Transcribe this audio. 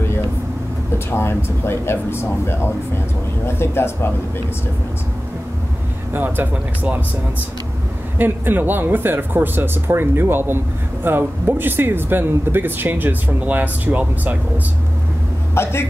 Of the time to play every song that all your fans want to hear. I think that's probably the biggest difference. No, it definitely makes a lot of sense. And along with that, of course, supporting the new album, what would you say has been the biggest changes from the last two album cycles? I think